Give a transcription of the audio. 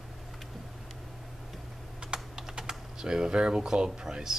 So we have a variable called price.